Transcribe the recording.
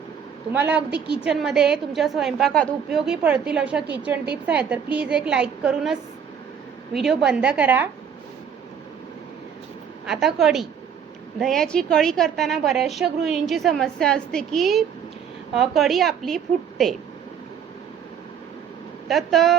तुम्हाला अगदी किचनमध्ये तुमच्या स्वयंपाकात उपयोगी पडतील अशा किचन टिप्स आहेत, तर प्लीज एक लाईक करूनच व्हिडिओ बंद करा. आता कढी, दह्याची कढी करताना बऱ्याचशा गृहिणींची समस्या असते की कढी आपली फुटते. तर